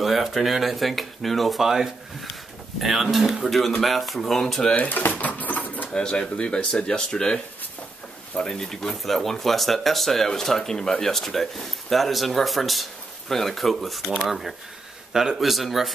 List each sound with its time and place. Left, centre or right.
0.0 s speech: centre
1.6 s speech: centre
4.7 s a sound: left
5.9 s speech: left
8.4 s speech: centre